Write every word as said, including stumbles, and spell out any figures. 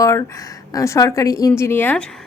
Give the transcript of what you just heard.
সরকারি ইঞ্জিনিয়ার।